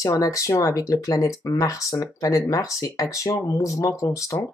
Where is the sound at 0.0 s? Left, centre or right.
Left.